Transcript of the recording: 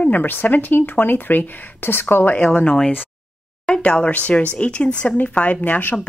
Number 1723, Tuscola, Illinois. $5 Series 1875 National.